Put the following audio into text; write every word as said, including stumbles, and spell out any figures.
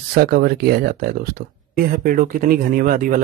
हिस्सा कवर किया जाता है दोस्तों। यह पेड़ों की इतनी घनी आबादी वाला।